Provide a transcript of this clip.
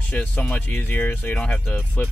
Shit so much easier, so you don't have to flip